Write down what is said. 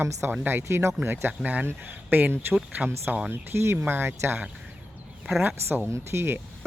ำสอนใดที่นอกเหนือจากนั้นเป็นชุดคำสอนที่มาจาก พระสงฆ์ที่